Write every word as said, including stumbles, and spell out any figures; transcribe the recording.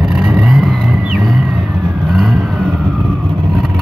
(no speech)